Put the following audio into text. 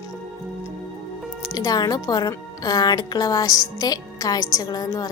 ഇതാണ് പുറം അടുക്കള വശത്തെ കാഴ്ചകളെന്ന്.